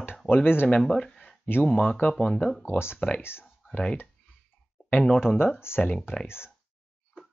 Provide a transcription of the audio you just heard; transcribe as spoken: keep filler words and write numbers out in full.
Always remember, you mark up on the cost price, right? And not on the selling price.